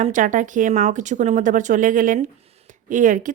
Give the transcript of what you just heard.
চাটা খেয়ে মাও কিছুক্ষণের মধ্যে আবার চলে গেলেন, এই আর কি।